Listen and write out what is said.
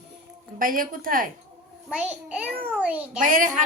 ভাইয়া কোথায়? ভাইয়ের।